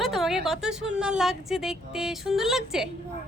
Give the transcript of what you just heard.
তোমাকে কত সুন্দর লাগছে দেখতে, সুন্দর লাগছে।